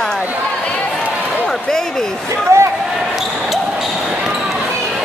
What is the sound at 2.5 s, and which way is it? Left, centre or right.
Speech, right.